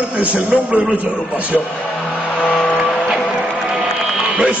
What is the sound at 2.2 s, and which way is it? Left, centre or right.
Vehicle, left.